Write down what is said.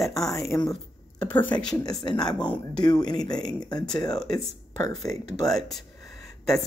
That I am a perfectionist and I won't do anything until it's perfect, but that's